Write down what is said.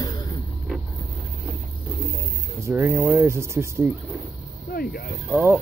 Is there any way? It's just too steep. No, you got it. Oh.